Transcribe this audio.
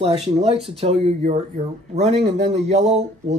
Flashing lights to tell you you're running, and then the yellow will